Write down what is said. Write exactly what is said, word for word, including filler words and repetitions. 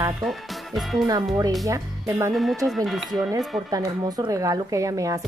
Es un amor ella. Le mando muchas bendiciones por tan hermoso regalo que ella me hace.